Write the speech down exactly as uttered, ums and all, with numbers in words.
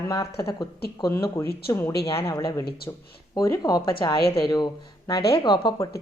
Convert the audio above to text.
ആത്മാർത്ഥത കുത്തിക്കൊന്നു കുഴിച്ചുമൂടി ഞാൻ അവളെ വിളിച്ചു. ഒരു കോപ്പ ചായ തരൂ. നടേ കോപ്പ പൊട്ടി.